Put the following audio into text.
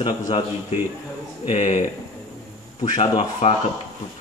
Sendo acusado de ter puxado uma faca.